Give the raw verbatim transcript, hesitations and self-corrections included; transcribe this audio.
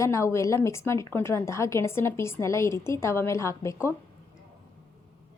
ನಾವು ಎಲ್ಲ ಮಿಕ್ಸ್ ಮಾಡಿ ಇಟ್ಕೊಂಡಿರುವಂತಹ ಗೆಣಸಿನ ಪೀಸ್ನೆಲ್ಲ ಈ ರೀತಿ ತವ ಮೇಲೆ ಹಾಕಬೇಕು.